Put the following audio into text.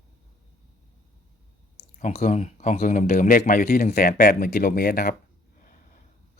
ห้องเครื่องเดิมๆเลขไมล์อยู่ที่ 180,000 กิโลเมตรนะครับ